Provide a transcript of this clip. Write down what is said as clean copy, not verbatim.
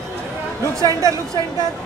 Look center, look center.